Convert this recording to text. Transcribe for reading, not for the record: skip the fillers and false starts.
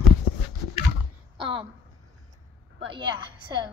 But yeah, so.